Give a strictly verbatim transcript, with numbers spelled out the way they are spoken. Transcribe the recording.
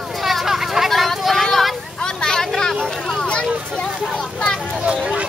ឆឆឆត្រង់ជួរមកកូន អូនបាយត្រង់។